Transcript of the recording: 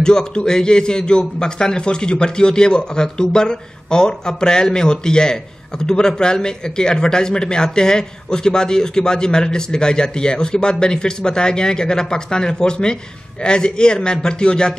जो ये जो पाकिस्तान एयरफोर्स की जो भर्ती होती है वो अक्टूबर और अप्रैल में होती है। अक्टूबर अप्रैल में के एडवर्टाइजमेंट में आते हैं। उसके बाद ये मेरिट लिस्ट लगाई जाती है। उसके बाद बेनिफिट्स बताए गए हैं कि अगर आप पाकिस्तान एयरफोर्स में as a airman भर्ती हो जाते।